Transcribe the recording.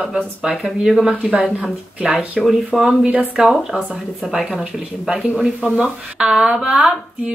vs. Biker Video gemacht. Die beiden haben die gleiche Uniform wie der Scout, außer halt jetzt der Biker natürlich in Biking-Uniform noch. Aber die